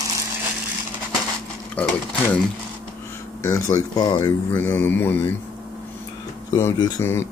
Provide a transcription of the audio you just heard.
At like 10, and it's like 5 right now in the morning. So I'm just gonna